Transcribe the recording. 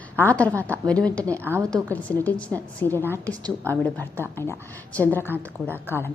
ఆ తర్వాత వెనువెంటనే ఆమెతో కలిసి నటించిన సీనియర్ ఆర్టిస్టు ఆవిడ భర్త అయిన చంద్రకాంత్ కూడా కాలం.